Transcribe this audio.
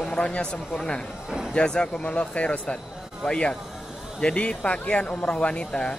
Umrohnya sempurna. Jazakumullah khair Ustaz. Wa iyyak. Jadi pakaian umroh wanita.